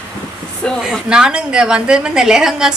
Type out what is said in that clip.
So நானும் இங்கே வந்து இந்த லெஹங்காஸ்.